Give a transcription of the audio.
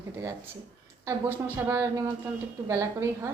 খেতে যাচ্ছি। আর বৈষ্ণব সেবার নিমন্ত্রণ তো একটু বেলা করেই হয়।